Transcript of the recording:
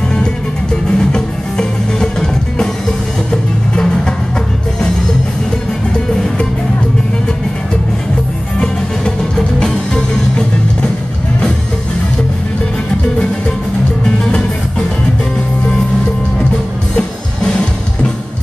(no speech)